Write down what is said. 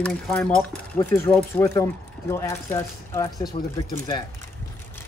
And then climb up with his ropes with him to go access where the victim's at.